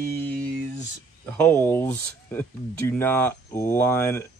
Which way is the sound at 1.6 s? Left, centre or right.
Centre.